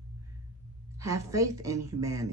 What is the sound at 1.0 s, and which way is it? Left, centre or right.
Speech, centre.